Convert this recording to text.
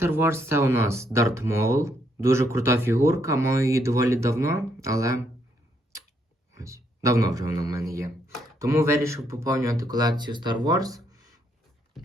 Star Wars — це у нас Дарт Мол. Дуже крута фігурка, маю її доволі давно, але ось, давно вже вона в мене є. Тому вирішив поповнювати колекцію Star Wars.